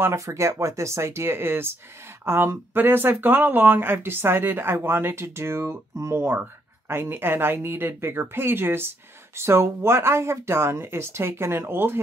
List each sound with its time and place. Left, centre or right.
0.0 s speech: right